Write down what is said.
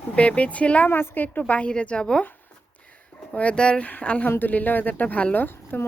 ভেবেছিলাম আজকে একটু বাহিরে যাব, ওয়েদার আলহামদুলিল্লাহ ওয়েদারটা ভালো। তো।